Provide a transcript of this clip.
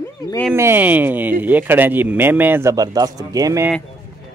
मेमे। ये खड़े हैं जी मेमे, ज़बरदस्त गेमे।